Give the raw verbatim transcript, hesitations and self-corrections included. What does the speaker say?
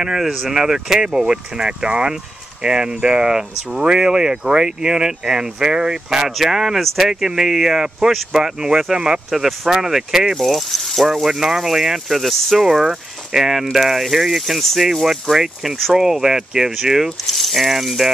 This is another cable would connect on, and uh, it's really a great unit and very powerful. Now John has taken the uh, push button with him up to the front of the cable where it would normally enter the sewer, and uh, here you can see what great control that gives you. And uh,